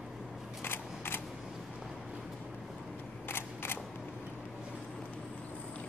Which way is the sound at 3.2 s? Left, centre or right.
Left.